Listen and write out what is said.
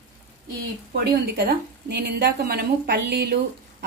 ఈ పొడి ఉంది కదా, నేను ఇందాక మనము పల్లీలు,